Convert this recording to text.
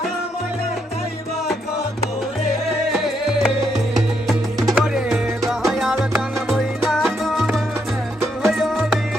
ওরে দয়াল চান বইলা তোমার।